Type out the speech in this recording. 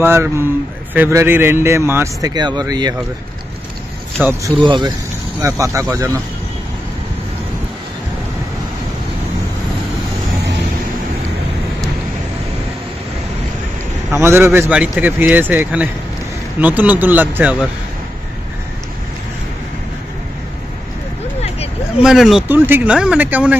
আবার ফেব্রুয়ারির এন্ডে মার্চ থেকে আবার ইয়ে হবে, সব শুরু হবে পাতা গজানো। আমাদেরও বেশ বাড়ির থেকে ফিরে এসে এখানে নতুন নতুন লাগছে আবার, মানে নতুন ঠিক নয়, মানে কেমন।